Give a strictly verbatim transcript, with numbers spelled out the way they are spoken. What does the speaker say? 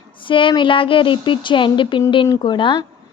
Same ఇలాగే repeat చేయండి పిండిని కూడా.